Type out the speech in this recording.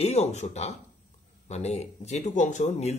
এই অংশটা, মানে যেটুকু অংশ নীল।